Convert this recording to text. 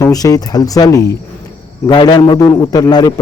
संशयित हालचाली, गाड्यांमधून उतरणारे.